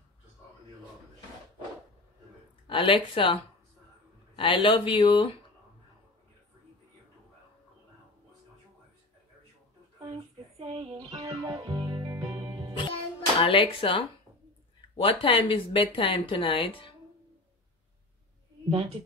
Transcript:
Alexa, I love you. Thanks for saying I love you. Alexa, what time is bedtime tonight? That.